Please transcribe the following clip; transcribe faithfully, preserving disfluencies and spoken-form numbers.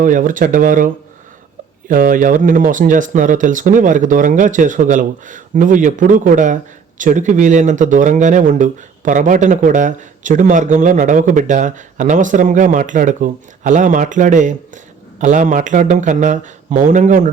ఎవరు చెడ్డవారో, ఎవరు నిన్ను మోసం చేస్తున్నారో తెలుసుకుని వారికి దూరంగా చేసుకోగలవు. నువ్వు ఎప్పుడూ కూడా చెడుకి వీలైనంత దూరంగానే ఉండు. పొరపాటున కూడా చెడు మార్గంలో నడవకు బిడ్డ. అనవసరంగా మాట్లాడకు. అలా మాట్లాడే అలా మాట్లాడడం కన్నా మౌనంగా ఉండడం.